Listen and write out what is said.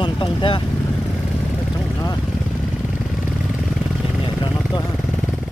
Tông thế trong nó. Nó to ha.